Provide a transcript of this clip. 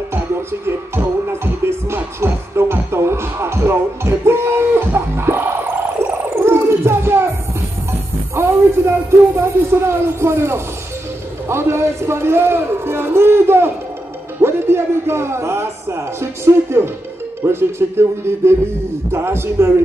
She get crown and see this mattress down a town, a clown. Roll it again. Original Cuban, this one I look funny now. Habla español, mi amigo. When the baby gone, she trick you. When she trick you with the baby, cause she married.